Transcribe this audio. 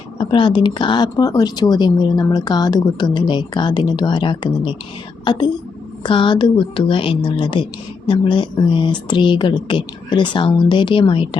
അപ്പോൾ ഒരു ചോദ്യം വരും, നമ്മൾ കാത് കുത്തുന്നില്ലേ, കാതിന് ദ്വാരാക്കുന്നില്ലേ? അത് കാത് കുത്തുക എന്നുള്ളത് നമ്മൾ സ്ത്രീകൾക്ക് ഒരു സൗന്ദര്യമായിട്ടാണ്.